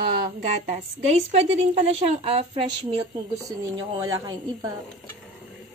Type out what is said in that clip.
Gatas. Guys, pwede rin pala siyang fresh milk kung gusto niyo kung wala kayong iba.